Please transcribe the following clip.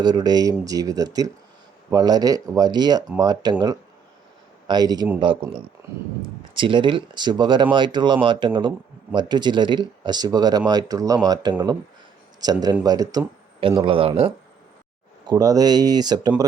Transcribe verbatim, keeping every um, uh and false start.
രുടെയും ജീവിതത്തിൽ വളരെ വലിയ മാറ്റങ്ങൾ ആയിരിക്കും ഉണ്ടാക്കുന്നത്. ചിലരിൽ ശുഭകരമായിട്ടുള്ള മാറ്റങ്ങളും മറ്റു ചിലരിൽ അശുഭകരമായിട്ടുള്ള മാറ്റങ്ങളും ചന്ദ്രൻ വരുത്തും എന്നുള്ളതാണ്. കൂടാതെ ഈ സെപ്റ്റംബർ.